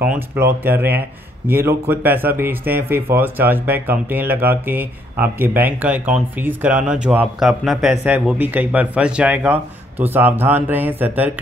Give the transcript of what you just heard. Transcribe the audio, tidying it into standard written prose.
Accounts block कर रहे हैं। ये लोग खुद पैसा भेजते हैं, फिर false chargeback complain लगा के आपके बैंक का अकाउंट फ्रीज़ कराना, जो आपका अपना पैसा है वो भी कई बार फंस जाएगा। तो सावधान रहें, सतर्क।